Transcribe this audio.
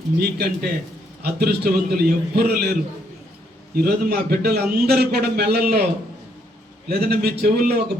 మీకంటే అదృష్టవంతులు ఎవ్వరూ లేరు. ఈరోజు మా బిడ్డలందరూ కూడా మెళ్ళల్లో లేదంటే మీ చెవుల్లో ఒక